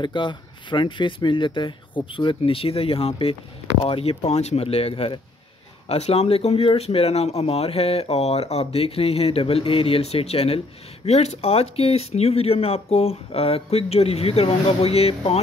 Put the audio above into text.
घर का front face मिल जाता है, खूबसूरत निशीज़ है यहाँ पे और ये 5 मरले का घर है। अस्सलाम वालेकुम व्यूअर्स, मेरा नाम अमार है और आप देख रहे हैं AA real estate channel. Viewers, आज के इस न्यू वीडियो में आपको क्विक जो रिव्यू करवाऊंगा वो ये 5